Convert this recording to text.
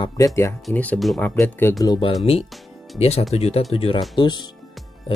Update ya, ini sebelum update ke Global Mi dia 1.700.